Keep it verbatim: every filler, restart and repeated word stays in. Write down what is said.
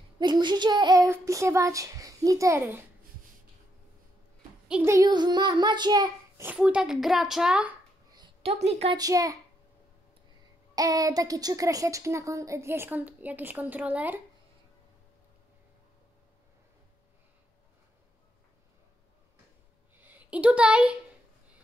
Więc musicie e, wpisywać litery. I gdy już ma, macie swój tag gracza, to klikacie e, takie trzy kreseczki na kon- jest kon- jakiś kontroler. I tutaj.